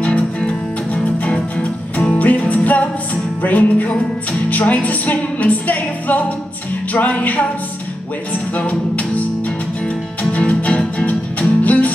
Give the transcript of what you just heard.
Ripped gloves, raincoat, try to swim and stay afloat. Dry house, wet clothes. Loose.